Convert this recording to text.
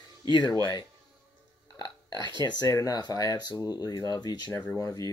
Either way, I can't say it enough. I absolutely love each and every one of you.